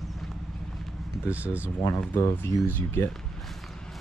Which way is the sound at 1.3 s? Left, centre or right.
Right.